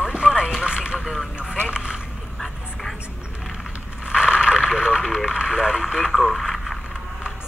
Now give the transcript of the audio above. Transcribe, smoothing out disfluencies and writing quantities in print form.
Voy por ahí los hijos de doña Ofelia, que en paz descanse. Pues yo lo vi claritico.